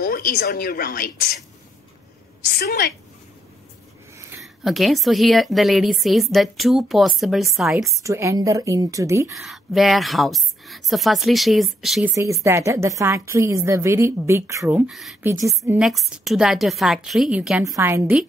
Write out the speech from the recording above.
Is on your right. Somewhere. Okay, so here the lady says the two possible sides to enter into the warehouse. So firstly, she says that the factory is the very big room, which is next to that factory. You can find the